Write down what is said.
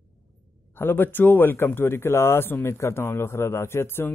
Hello बच्चों, welcome to our class. उम्मीद करता हूँ आप लोग खैर आफियत से होंगे।